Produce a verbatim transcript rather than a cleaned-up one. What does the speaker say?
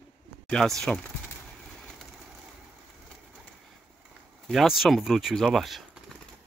Jastrząb. Jastrząb wrócił, zobacz.